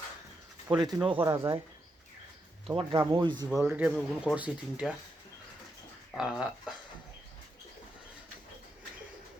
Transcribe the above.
পলিথিনও করা যায়। তোমার ড্রামও হয়ে যাব। অলরেডি আমি ওগুলো করছি তিনটা।